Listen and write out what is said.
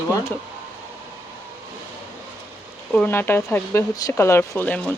কিন্তু ওড়নাটা থাকবে হচ্ছে কালারফুলের মধ্যে।